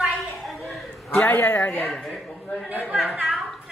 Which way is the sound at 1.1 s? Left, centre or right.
Left.